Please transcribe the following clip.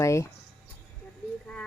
สวัสดีค่ะ